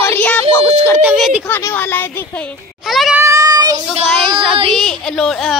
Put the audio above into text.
और ये आपको कुछ करते हुए दिखाने वाला है, देखो ये। हेलो गाइस, तो गाइस अभी।